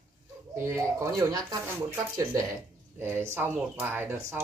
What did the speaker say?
Vì có nhiều nhát cắt em muốn cắt triệt để, để sau một vài đợt sau.